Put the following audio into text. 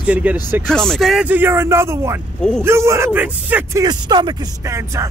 Gonna get a sick stomach. Costanza, you're another one. Ooh, you would have been sick to your stomach, Costanza.